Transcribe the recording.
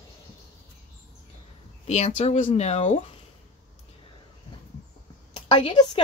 The answer was no. I get